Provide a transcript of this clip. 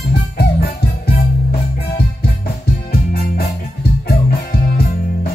(no speech)